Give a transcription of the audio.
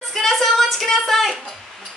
ください。お待ちください。